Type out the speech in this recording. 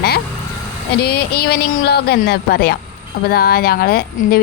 ഒരു evening vlog എന്ന് പറയാം. അപ്പോൾ ഇതാ ഞങ്ങൾ എന്റെ.